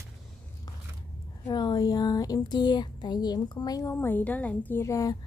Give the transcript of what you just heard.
Rồi em chia, tại vì em có mấy gói mì đó là em chia ra.